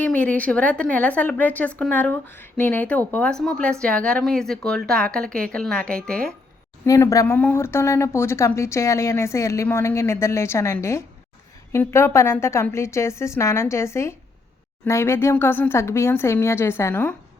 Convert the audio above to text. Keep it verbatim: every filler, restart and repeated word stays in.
మీరు ఈ శివరాత్రిని ఎలా సెలబ్రేట్ చేసుకున్నారు? నేనైతే ఉపవాసము ప్లస్ జాగారము is equal to ఆకలి కేకలు నాకైతే. నేను బ్రహ్మ ముహూర్తంలోనే పూజ కంప్లీట్ చేయాలి అనేసి ఎర్లీ మార్నింగ్ నిద్ర లేచానండి. ఇంట్లో పనంతా కంప్లీట్ చేసి, స్నానం చేసి, నైవేద్యం కోసం సగ్గుబియ్యం సేమియా చేశాను.